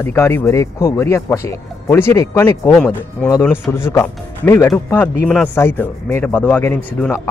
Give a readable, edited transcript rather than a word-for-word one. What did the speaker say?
අධිකාරීවරයෙක් හෝ වරියක් වශයෙන් පොලිසියට එක්වන්නේ කොහොමද? මොනවද වුණු සුදුසුකම්? මේ වැටුප් පහ දීමනා සහිතව මෙයට බදවා ගැනීම සිදුවන.